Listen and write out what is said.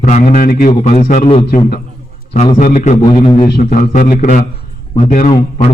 ప్రాంగణానికి ఒక 10 సార్లు వచ్చి ఉంటా. చాలాసార్లు ఇక్కడ భోజనం చేసిన, చాలాసార్లు ఇక్కడ మధ్యాహ్నం.